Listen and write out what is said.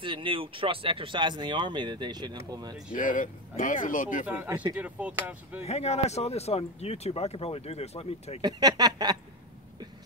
This is a new trust exercise in the Army that they should implement. Yeah, that's a little different. I should get a full-time civilian. Hang on, I saw this on YouTube. I could probably do this. Let me take it.